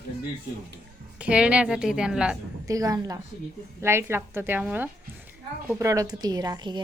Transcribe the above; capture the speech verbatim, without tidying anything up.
खेळण्यासाठी त्यांना तिघांना लाईट लागतं, त्यामुळं खूप रडत होती ही राखी.